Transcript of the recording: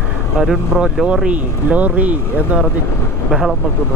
Arun bro lorry lorry എന്ന് പറഞ്ഞ് ബഹളം വെക്കുന്നു.